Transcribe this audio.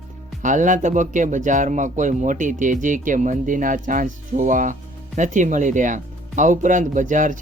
હાલના તબક્કે બજારમાં કોઈ મોટી તેજી કે મંદીના ચાન્સ જોવા નથી મળી રહ્યા. આ ઉપરાંત બજાર.